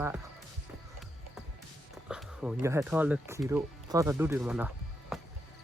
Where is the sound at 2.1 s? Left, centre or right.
Centre.